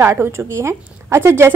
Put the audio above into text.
Start हो चुकी है। अच्छा, जैसे।